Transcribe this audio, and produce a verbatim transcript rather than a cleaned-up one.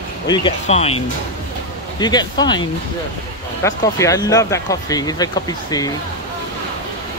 Or you get fined. You get fined? Yeah. That's coffee. I love that coffee. It's very coffee C.